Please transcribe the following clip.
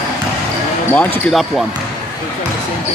Why don't you get up one?